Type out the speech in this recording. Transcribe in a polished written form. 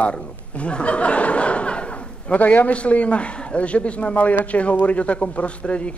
No tak ja myslím, že by sme mali radšej hovoriť o takom prostredí,